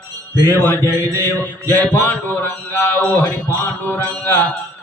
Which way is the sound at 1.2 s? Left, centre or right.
Left.